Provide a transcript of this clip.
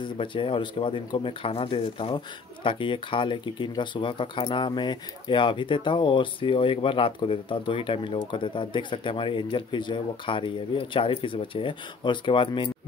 बचे हैं। और उसके बाद इनको मैं खाना दे देता हूँ ताकि ये खा ले, क्योंकि इनका सुबह का खाना मैं अभी देता हूँ और एक बार रात को दे देता हूँ, दो ही टाइम इन लोगों को देता हूँ। देख सकते हैं हमारी एंजल फिश जो है वो खा रही है अभी, 4 ही फिश बचे हैं। और उसके बाद मैं।